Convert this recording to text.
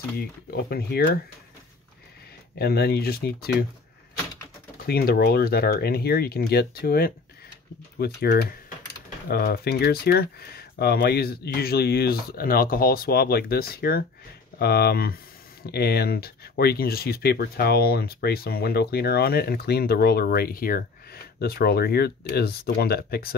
You open here, and then you just need to clean the rollers that are in here. You can get to it with your fingers here. I usually use an alcohol swab like this here, or you can just use paper towel and spray some window cleaner on it and clean the roller right here. This roller here is the one that picks